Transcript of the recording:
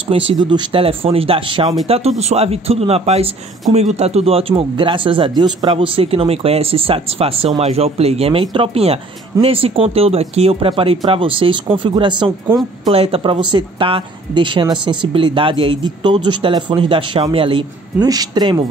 Conhecido dos telefones da Xiaomi. Tá tudo suave, tudo na paz, comigo tá tudo ótimo, graças a Deus. Pra você que não me conhece, satisfação Major Playgame. E tropinha, nesse conteúdo aqui eu preparei pra vocês configuração completa pra você tá deixando a sensibilidade aí de todos os telefones da Xiaomi ali no extremo.